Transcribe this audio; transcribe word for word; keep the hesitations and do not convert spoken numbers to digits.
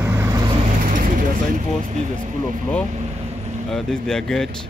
You see, you see their signpost. This is the School of Law. Uh, this is their gate.